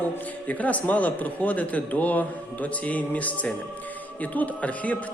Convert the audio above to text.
Якраз мала проходити до цієї місцини. І тут Архип.